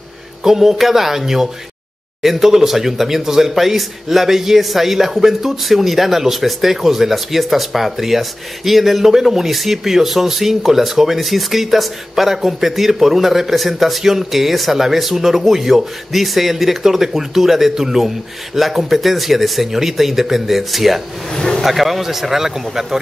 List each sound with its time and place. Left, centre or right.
0.4 s speech: centre
21.4 s a sound: left
21.6 s speech: centre